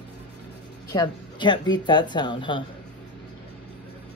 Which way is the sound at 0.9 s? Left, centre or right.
Centre.